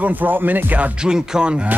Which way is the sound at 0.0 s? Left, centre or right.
Right.